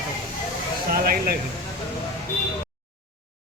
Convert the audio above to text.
सहा लाईन लागली.